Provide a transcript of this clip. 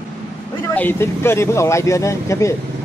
ไอ้สติ๊กเกอร์นี่เพิ่งออกรายเดือนนะครับพี่